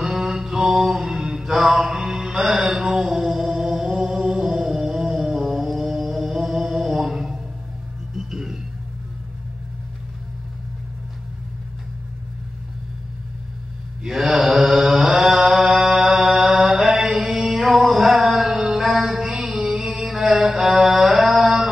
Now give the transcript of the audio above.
تعملون. يا أيها الذين.